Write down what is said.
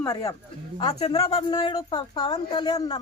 మరియం. ఆ చంద్రబాబు నాయుడు, పవన్ కళ్యాణ్.